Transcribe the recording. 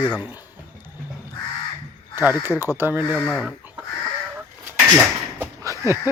ഇതാണ് ചാടിക്കയറി കൊത്താൻ വേണ്ടി വന്നതാണ്. ഇല്ല.